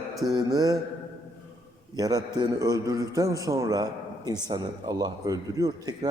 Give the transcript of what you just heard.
Yarattığını öldürdükten sonra insanı Allah öldürüyor, tekrar.